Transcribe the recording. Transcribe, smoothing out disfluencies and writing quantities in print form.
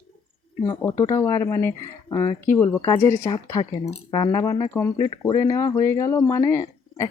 অতটাও আর মানে কী বলবো, কাজের চাপ থাকে না। রান্নাবান্না কমপ্লিট করে নেওয়া হয়ে গেল মানে।